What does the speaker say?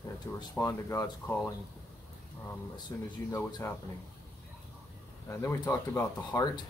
To respond to God's calling as soon as you know what's happening. And then we talked about the heart.